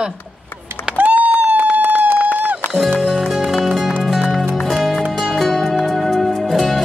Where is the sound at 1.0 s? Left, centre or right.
Right.